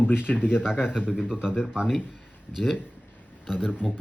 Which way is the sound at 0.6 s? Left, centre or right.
Centre.